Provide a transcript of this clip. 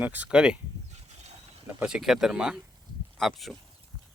Mix કરી અને પછી ખેતરમાં આપશું.